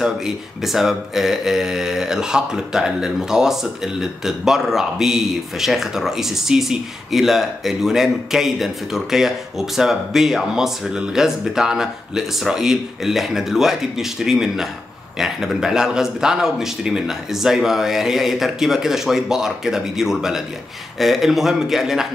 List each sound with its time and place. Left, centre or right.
0.0 s speech: centre